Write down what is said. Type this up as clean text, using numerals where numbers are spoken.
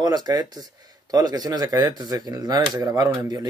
Todas las canciones de Cadetes de Linares se grabaron en violín.